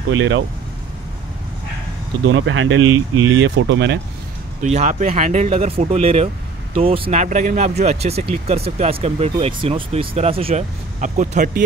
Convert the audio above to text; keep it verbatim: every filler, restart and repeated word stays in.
ले रहा हूँ, तो दोनों पे हैंडल लिए फ़ोटो मैंने। तो यहाँ पे हैंडहेल्ड अगर फ़ोटो ले रहे हो तो स्नैपड्रैगन में आप जो अच्छे से क्लिक कर सकते हो as compare to Exynos. तो इस तरह से जो है आपको थर्टी।